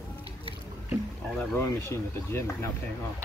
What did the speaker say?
All that rowing machine at the gym is now paying off.